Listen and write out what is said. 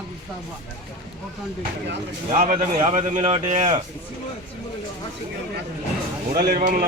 59, 59 ఒకటి, 320.